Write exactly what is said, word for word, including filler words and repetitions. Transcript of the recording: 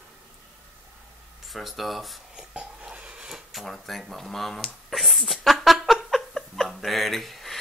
First off, I want to thank my mama. Stop. My daddy.